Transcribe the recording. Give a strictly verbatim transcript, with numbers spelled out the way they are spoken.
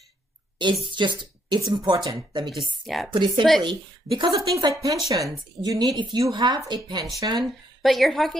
is just, it's important. Let me just Yeah. put it simply, but, because of things like pensions. You need, if you have a pension. But you're talking